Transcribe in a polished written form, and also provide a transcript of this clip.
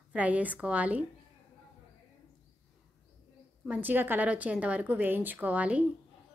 Fry చేసుకోవాలి. మంచిగా colour వచ్చేంత వరకు వేయించుకోవాలి.